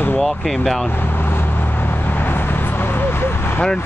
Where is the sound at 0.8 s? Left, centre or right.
Left.